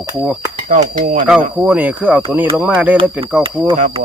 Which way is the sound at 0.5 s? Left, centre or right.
Right.